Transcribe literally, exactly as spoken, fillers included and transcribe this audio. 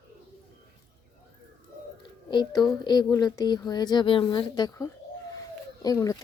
এই তো এগুলোতেই হয়ে যাবে আমার, দেখো এগুলোতে।